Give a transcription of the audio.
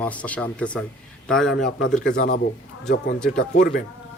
মাছ চাষে আনতে চাই। তাই আমি আপনাদেরকে জানাবো, যখন যেটা করবেন।